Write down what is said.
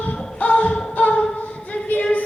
Och, och, za chwilę.